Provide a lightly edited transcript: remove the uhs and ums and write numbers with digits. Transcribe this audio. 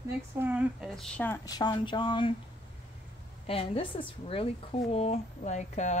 Next one is Sean John, and this is really cool, like.